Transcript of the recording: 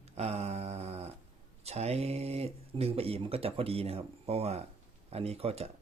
ใช้ ดึงไปอีกมันก็จะพอดีนะครับ เพราะว่าอันนี้ก็จะ